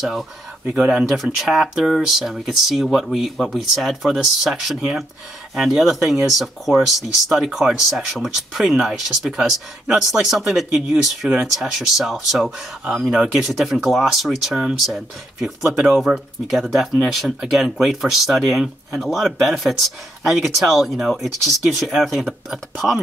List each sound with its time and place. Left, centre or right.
0.0 s speech: centre